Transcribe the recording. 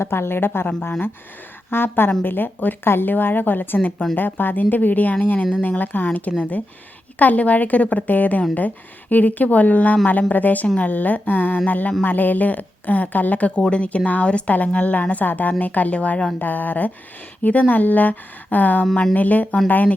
പള്ളിയുടെ പറമ്പാണ്. ആ പറമ്പിൽ ഒരു കല്ലുവാഴ കൊലച്ച് നിൽപ്പുണ്ട്. അപ്പോൾ അതിന്റെ വീഡിയോ ആണ് ഞാൻ ഇന്ന് നിങ്ങളെ കാണിക്കുന്നത്. ഈ കല്ലുവാഴയ്ക്കൊരു പ്രത്യേകതയുണ്ട്. ഇടുക്കി പോലുള്ള മലമ്പ്രദേശങ്ങളിൽ നല്ല മലയിൽ കല്ലൊക്കെ കൂടി നിൽക്കുന്ന ആ ഒരു സ്ഥലങ്ങളിലാണ് സാധാരണ ഈ കല്ലുവാഴ ഉണ്ടാകാറ്. ഇത് നല്ല മണ്ണിൽ ഉണ്ടായി.